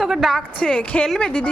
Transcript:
তোকে ডাকছে, খেলবে দিদি।